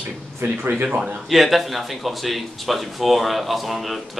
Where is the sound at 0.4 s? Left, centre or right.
Right.